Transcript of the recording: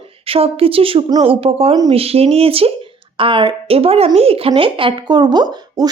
সব কিছু শুকনো উপকরণ মিশিয়ে নিয়েছি। আর এবার আমি এখানে অ্যাড করব।